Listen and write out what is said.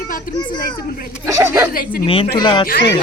बाथरूमचं जायचं म्हणून राहिले, जायचं नाही. मेन तुला.